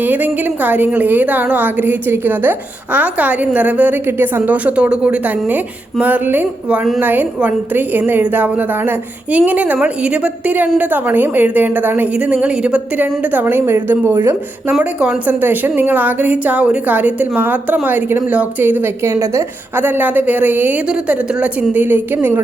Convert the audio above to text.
ഏതെങ്കിലും കാര്യങ്ങൾ ഏതാണോ ആഗ്രഹിച്ചിരിക്കുന്നത് ആ കാര്യം നിറവേറി കിട്ടിയ സന്തോഷത്തോടു കൂടി തന്നെ മെർലിൻ 1913 എന്ന് എഴുതാവുന്നതാണ്. ഇങ്ങനെ നമ്മൾ 22 തവണയും എഴുതേണ്ടതാണ്. ഇത് നിങ്ങൾ 22 തവണയും എഴുതുമ്പോഴും നമ്മുടെ കോൺസെൻട്രേഷൻ നിങ്ങൾ ആഗ്രഹിച്ച ആ ഒരു കാര്യത്തിൽ മാത്രമായിരിക്കണം ലോക്ക് ചെയ്ത് വെക്കേണ്ടത്. അതല്ലാതെ വേറെ ഏതൊരു തരത്തിലുള്ള ചിന്തയിലേക്കും നിങ്ങളുടെ